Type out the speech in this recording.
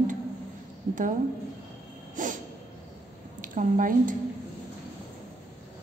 The combined.